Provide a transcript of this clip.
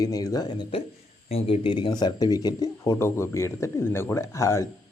എന്ന് എഴുതുക. എന്നിട്ട് നിങ്ങൾക്ക് കിട്ടിയിരിക്കുന്ന certificate photo copy എടുത്തിട്ട് ഇതിന്റെ കൂടെ ഹാൾ.